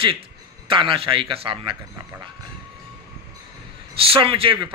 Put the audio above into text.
तानाशाही का सामना करना पड़ा है। समूचे।